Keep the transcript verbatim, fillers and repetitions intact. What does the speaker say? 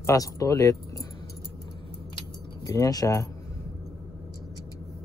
Pasok to ulit. Ganyan siya.